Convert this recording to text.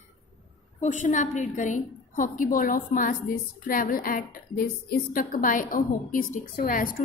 Question आप read करें। Hockey ball of mass this travel at this is stuck by a hockey stick so as to